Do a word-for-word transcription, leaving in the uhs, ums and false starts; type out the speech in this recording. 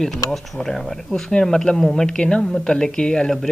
Is lost forever. उसमें मतलब moment के ना मुतल्लिक।